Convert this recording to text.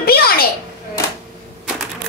Be on it.